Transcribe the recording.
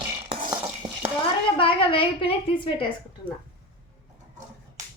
దోరగా బాగా వేగిపోయినాయి, తీసి పెట్టేసుకుంటున్నా.